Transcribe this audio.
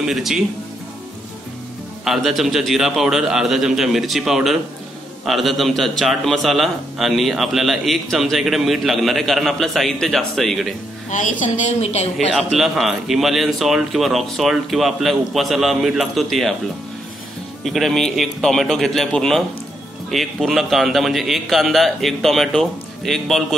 मिरची, अर्धा चमचा जिरा पावडर, अर्धा चमचा मिरची पावडर, अर्धा चमचा चाट मसाला आणि आपल्याला 1 चमचा इकडे मीठ लागणार आहे, कारण आपलं साहित्य जास्त आहे इकडे. हा, हे संदेह मीठ आहे. हे आपलं हा हिमालयन सॉल्ट किंवा रॉक सॉल्ट किंवा आपल्या उपवासाला मीठ लागतो ते आहे आपलं. इकडे मी एक टोमॅटो घेतलाय पूर्ण, एक पूर्ण कांदा म्हणजे एक कांदा, एक टोमॅटो, एक बाउल.